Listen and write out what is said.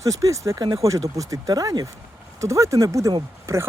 Суспільство, яке не хоче допустити тиранів, то давайте не будемо брехати.